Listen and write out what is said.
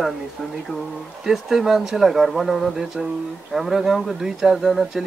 भन्ने सुनेको। त्यस्तै मान्छेलाई घर बनाउन दिएछौ। हाम्रो गाउँको दुई चारजना चेली।